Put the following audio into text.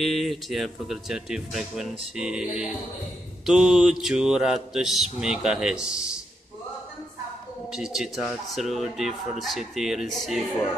Dia bekerja di frekuensi 700 MHz. Digital True Diversity Receiver.